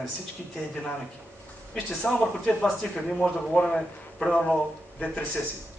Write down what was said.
Всички тези динамики. Вижте, само върху тези два стиха ние може да говорим примерно 2-3 сесии.